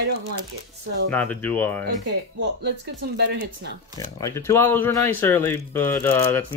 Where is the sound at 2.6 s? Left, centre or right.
Right.